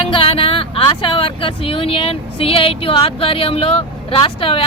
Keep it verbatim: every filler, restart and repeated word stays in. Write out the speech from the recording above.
Telangana ASHA workers union CIT ఆధ్వర్యంలో రాష్ట్ర.